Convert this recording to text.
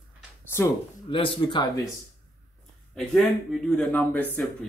So let's look at this. Again, we do the numbers separate.